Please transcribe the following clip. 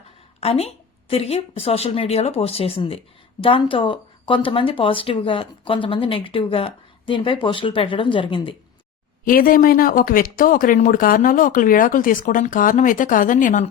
అని తిరిగి సోషల్ మీడియాలో పోస్ట్ చేసింది. దాంతో కొంతమంది పాజిటివ్గా, కొంతమంది నెగిటివ్గా దీనిపై పోస్టులు పెట్టడం జరిగింది. ఏదేమైనా ఒక వ్యక్తితో ఒక 2-3 కారణాలు ఒకరు విడాకులు తీసుకోవడానికి కారణం అయితే కాదని నేను.